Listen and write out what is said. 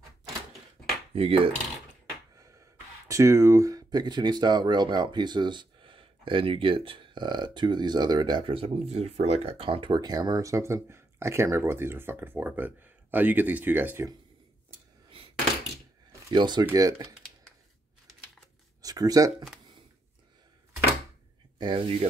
You get two Picatinny style rail mount pieces, and you get two of these other adapters. I believe these are for like a contour camera or something. I can't remember what these are fucking for, but you get these two guys too. You also get screw set, and you get